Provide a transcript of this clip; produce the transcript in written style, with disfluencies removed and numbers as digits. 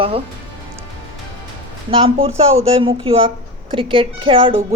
नामपूरचा उदयोन्मुख युवा क्रिकेट खेळाडू.